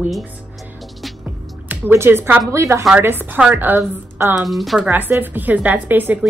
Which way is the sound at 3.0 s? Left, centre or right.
Right.